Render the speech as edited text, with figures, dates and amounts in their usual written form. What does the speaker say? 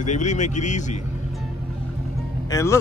They really make it easy. And look.